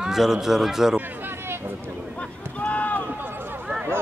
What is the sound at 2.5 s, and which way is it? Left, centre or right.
Speech, left.